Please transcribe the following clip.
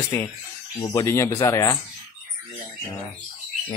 Nih, bodinya besar ya. Nah, ini.